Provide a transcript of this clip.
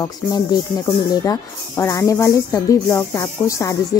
में देखने को मिलेगा और आने वाले सभी ब्लॉग्स आपको शादी से।